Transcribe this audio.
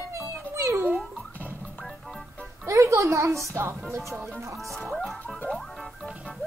Let her go non-stop, literally non-stop.